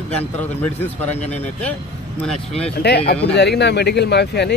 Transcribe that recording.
దాని తర్వాత మెడిసిన్స్ పరంగా నేనైతే మన ఎక్స్ప్లెనేషన్ అంటే అప్పుడు జరిగిన మెడికల్ మాఫియాని.